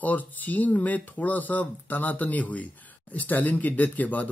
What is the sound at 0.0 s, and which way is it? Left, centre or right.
Speech, left.